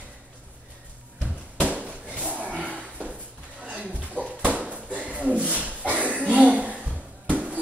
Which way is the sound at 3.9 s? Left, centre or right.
Right.